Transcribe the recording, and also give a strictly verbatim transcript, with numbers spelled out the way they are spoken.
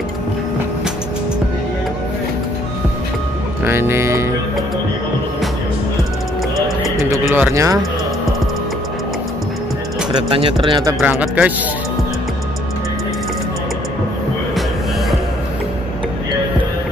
Nah, ini pintu keluarnya. Keretanya ternyata berangkat guys.